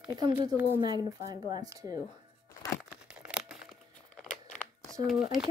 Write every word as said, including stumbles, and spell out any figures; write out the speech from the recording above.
It comes with a little magnifying glass too. So I can.